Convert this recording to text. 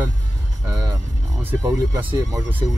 On ne sait pas où les placer. Moi, je sais où.